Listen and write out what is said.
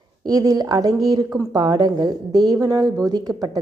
இதில் அடங்கியிருக்கும் பாடங்கள் தேவனால் போதிக்கப்பட்ட.